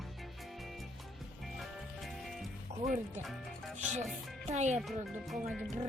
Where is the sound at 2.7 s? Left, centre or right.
Right.